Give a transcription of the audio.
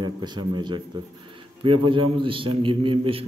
yaklaşamayacaktır. Bu yapacağımız işlem 20-25